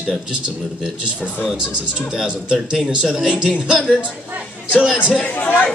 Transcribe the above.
It up just a little bit, just for fun, since it's 2013 instead of the 1800s. So that's it.